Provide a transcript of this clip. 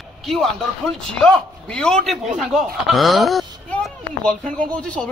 କି ୱାଣ୍ଡରଫୁଲ ଝିଅ, ବିୟୁଟିଫୁଲ। ସାଙ୍ଗ, ମୋ ଗର୍ଲଫ୍ରେଣ୍ଡ କଣ କହୁଛି?